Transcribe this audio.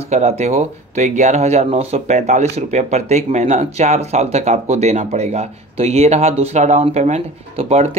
कराते हो तो 11,945 रुपया प्रत्येक महीना 4 साल तक आपको देना पड़ेगा। तो ये रहा दूसरा डाउन पेमेंट। तो बढ़ते।